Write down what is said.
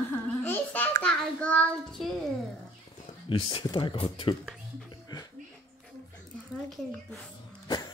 You said I go too. You said I got two. I can be.